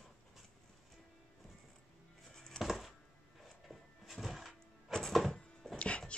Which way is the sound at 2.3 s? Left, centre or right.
Centre.